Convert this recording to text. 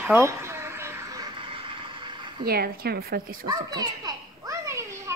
Yeah, the camera focus wasn't good.